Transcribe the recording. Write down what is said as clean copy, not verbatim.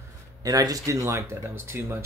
And I just didn't like that. That was too much.